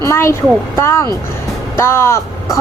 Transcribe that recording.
ไม่ถูกต้อง ตอบค.